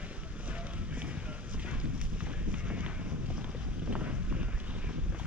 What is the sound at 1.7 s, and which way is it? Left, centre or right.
Boat, right.